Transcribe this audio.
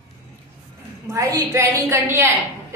भाई ट्रेनिंग करनी है।